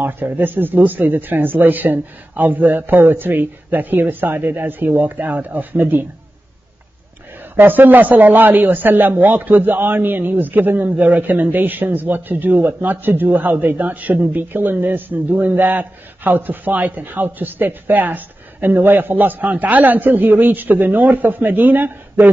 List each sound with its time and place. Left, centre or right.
0.0 s a man's voice: right
7.5 s a man's voice: right